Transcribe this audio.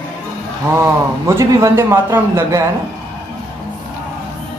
हाँ, मुझे भी वंदे मातरम लगा है ना।